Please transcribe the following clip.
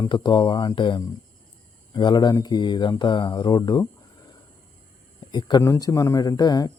తోవ అంటే వెళ్ళడానికి ఇదంతా రోడ్డు. ఇక్కడ నుంచి మనం ఏంటంటే